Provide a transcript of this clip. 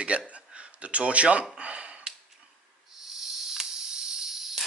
To get the torch on.